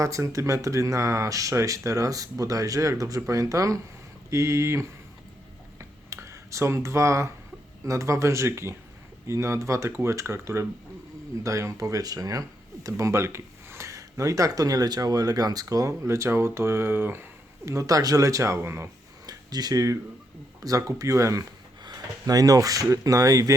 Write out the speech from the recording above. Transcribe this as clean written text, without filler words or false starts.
Cm na 6 teraz bodajże, jak dobrze pamiętam. I są dwa na dwa wężyki i na dwa te kółeczka, które dają powietrze, nie? Te bąbelki. No i tak to nie leciało elegancko, leciało to, no tak, że leciało, no. Dzisiaj zakupiłem najnowszy, największy.